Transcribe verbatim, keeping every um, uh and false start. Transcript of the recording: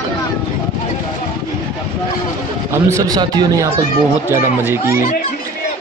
हम सब साथियों ने यहाँ पर बहुत ज़्यादा मज़े किए।